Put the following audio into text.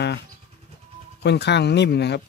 ค่อนข้างนิ่มนะครับ